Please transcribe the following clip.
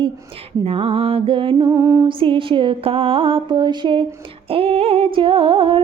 નાગનું શીશ કાપશે એ જળ.